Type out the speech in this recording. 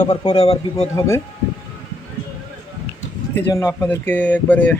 আবার পরে আবার বিপদ হবে। এই জন্য আপনাদেরকে একবারে।